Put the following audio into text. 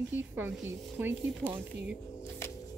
Funky, funky, plinky plonky.